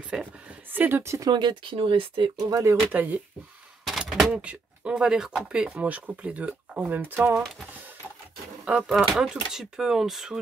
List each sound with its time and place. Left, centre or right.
0.1 s speech: centre
0.7 s speech: right
1.0 s speech: right
1.3 s speech: right
2.9 s speech: right
3.8 s a sound: centre
4.4 s speech: centre; by 7.4 s right
8.6 s speech: centre
8.9 s speech: centre